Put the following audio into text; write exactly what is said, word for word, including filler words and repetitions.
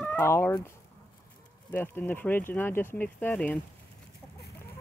Collards left in the fridge, and I just mixed that in.